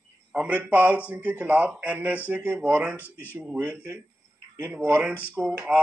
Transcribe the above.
अमृतपाल सिंह के खिलाफ एनएसए के वारंट्स इशू हुए थे। इन वारंट्स को।